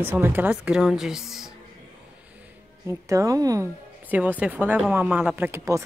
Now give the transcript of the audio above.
São daquelas grandes. Então, se você for levar uma mala para que possa